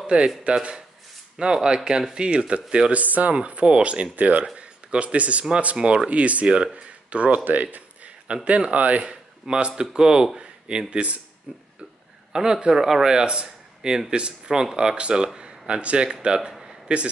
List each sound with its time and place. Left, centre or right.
0.0 s speech: right
3.0 s speech: right
4.1 s speech: right
6.0 s speech: right
7.4 s speech: right
8.5 s speech: right
9.1 s speech: right
11.5 s speech: centre
15.0 s speech: right